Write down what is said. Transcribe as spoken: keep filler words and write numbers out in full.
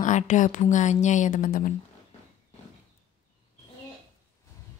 Ada bunganya ya teman-teman.